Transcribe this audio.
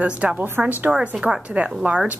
Those double French doors, they go out to that large